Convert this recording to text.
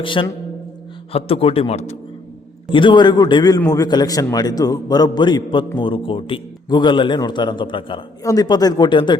Collection 10 ಕೋಟಿ ಮಾಡ್ತು. ಇದುವರೆಗೂ devil movie collection ಮಾಡಿದ್ದು ಬರೋಬ್ಬರಿ 23 ಕೋಟಿ. ಗೂಗಲಲ್ಲೇ ನೋಡ್ತಾ ಇರೋಂಥ ಪ್ರಕಾರ ಒಂದು 25 ಕೋಟಿ ಅಂತ.